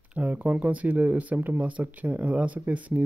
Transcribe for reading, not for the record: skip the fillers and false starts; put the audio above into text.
कौन कौन सी सिम्टम आ सकते हैं? स्नीज।